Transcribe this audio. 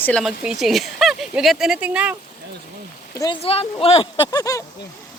Sila mag-fishing. You get anything now? Yeah, there's one. There's one. Where?